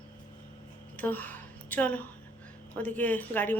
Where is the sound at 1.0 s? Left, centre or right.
Centre.